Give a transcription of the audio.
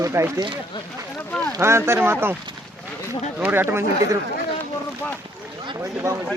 ಐತಿ. ಹಾ ಅಂತಾರೆ ಮತ್ತ ನೋಡ್ರಿ, ಎಷ್ಟು ಮಂದಿ ಹೊಂಟಿದ್ರು. ಮಂದಿ ಬಾ ಮಂದಿ.